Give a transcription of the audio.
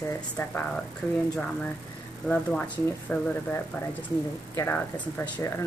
To step out. Korean drama. Loved watching it for a little bit, but I just need to get out, get some fresh air. I don't